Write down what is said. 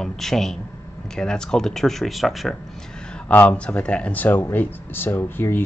chain. Okay, that's called the tertiary structure, stuff like that. And so, right, so here you